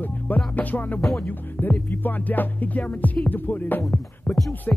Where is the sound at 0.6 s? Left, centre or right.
Left.